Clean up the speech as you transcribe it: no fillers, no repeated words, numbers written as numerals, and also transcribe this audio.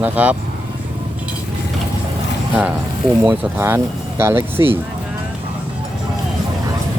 นะครับ คู่มวยสถานกาแล็กซี่